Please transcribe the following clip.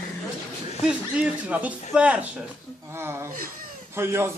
Ти ж дівчина, тут вперше. А я.